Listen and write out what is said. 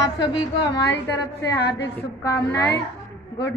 आप सभी को हमारी तरफ से हार्दिक शुभकामनाएं। गुड।